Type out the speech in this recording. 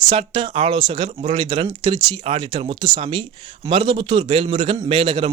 சட்ட ஆலோசகர் முரளிதரன், திருச்சி ஆடிட்டர் முத்துசாமி, மருதபுத்தூர் வேல்முருகன், மேலகரம்